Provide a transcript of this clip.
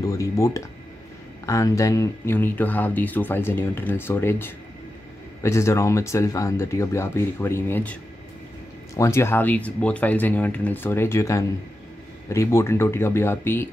Do reboot, and then you need to have these two files in your internal storage, which is the ROM itself and the TWRP recovery image. Once you have these both files in your internal storage, you can reboot into TWRP.